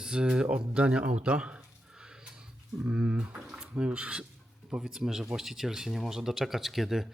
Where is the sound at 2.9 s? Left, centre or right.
Right.